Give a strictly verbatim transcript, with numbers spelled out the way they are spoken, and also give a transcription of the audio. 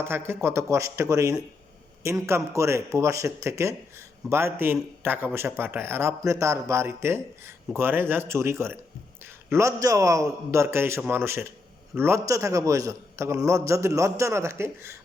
থাকে, কত কষ্ট করে ইনকাম করে প্রবাসের থেকে বাড়িতে টাকা পয়সা পাঠায়, আর আপনি তার বাড়িতে ঘরে যা চুরি করেন। লজ্জা হওয়া দরকার এইসব মানুষের, লজ্জা থাকা প্রয়োজন। তখন লজ্জা যদি লজ্জা না থাকে।